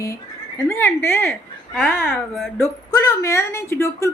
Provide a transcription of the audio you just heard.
ఎందుకంటే డొక్కులు మీద నుంచి డొక్కులు.